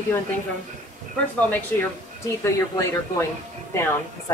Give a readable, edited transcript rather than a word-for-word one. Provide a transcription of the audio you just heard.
Doing things on, first of all, make sure your teeth of your blade are going down, because